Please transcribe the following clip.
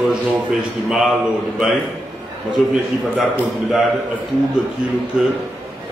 João fez de mal ou de bem, mas eu vim aqui para dar continuidade a tudo aquilo que